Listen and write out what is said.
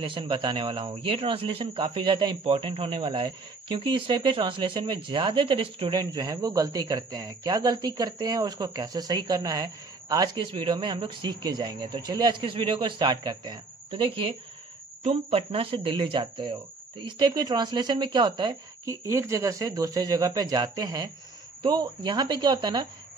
बताने वाला हूँ। ये ट्रांसलेशन काफ़ी ज़्यादा इंपॉर्टेंट होने वाला है क्योंकि इस टाइप के ट्रांसलेशन में ज़्यादातर स्टूडेंट जो हैं वो गलती करते हैं। क्या गलती करते हैं और उसको कैसे सही करना है, आज के इस वीडियो में हम लोग सीख के जाएंगे। तो चलिए आज के इस वीडियो को स्टार्ट करते हैं। तो देखिए, तुम पटना से दिल्ली जाते हो, तो इस टाइप के ट्रांसलेशन में क्या होता है कि एक जगह से दूसरे जगह पे जाते हैं। तो यहाँ पे क्या होता है ना।